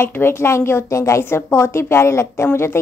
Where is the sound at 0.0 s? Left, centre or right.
Left.